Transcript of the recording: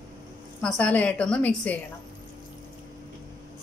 മസാലയായിട്ടൊന്ന് mix ചെയ്യണം.